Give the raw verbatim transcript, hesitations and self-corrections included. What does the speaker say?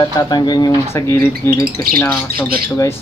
Tatanggalin yung sa gilid-gilid kasi nakakasugat to guys.